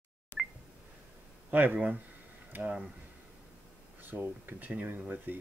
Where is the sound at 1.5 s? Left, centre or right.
Right.